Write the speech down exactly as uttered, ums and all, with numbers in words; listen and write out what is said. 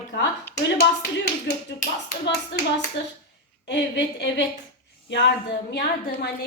Harika. Böyle bastırıyoruz Göktürk. Bastır bastır bastır. Evet evet. Yardım yardım anne.